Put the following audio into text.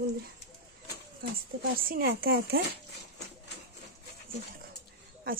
বন্ধুরা, কাচতে পারছি না একা একা। দেখো। আজ।